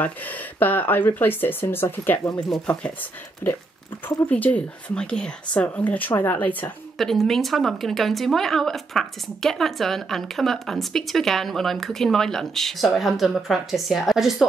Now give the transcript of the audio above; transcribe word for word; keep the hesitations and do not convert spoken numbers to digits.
Bag, but I replaced it as soon as I could get one with more pockets, but it would probably do for my gear, so I'm gonna try that later. But in the meantime, I'm gonna go and do my hour of practice and get that done and come up and speak to you again when I'm cooking my lunch. So I haven't done my practice yet. I just thought